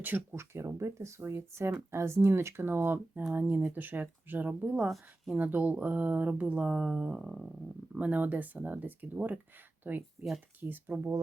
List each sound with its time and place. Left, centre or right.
0.0 s speech: right
0.5 s speech: right
4.9 s speech: centre
5.4 s speech: right